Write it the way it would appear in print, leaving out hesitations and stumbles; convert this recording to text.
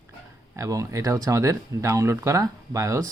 এবং এটা হচ্ছে আমাদের ডাউনলোড করা বায়োস।